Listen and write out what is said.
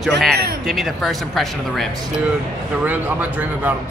Johannon, give me the first impression of the ribs. Dude, the ribs, I'm going to dream about them.